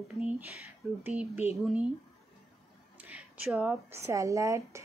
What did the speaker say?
ঘুগনি, রুটি, বেগুনি, chop, salad.